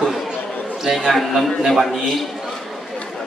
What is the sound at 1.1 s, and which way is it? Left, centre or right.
A man's voice, centre.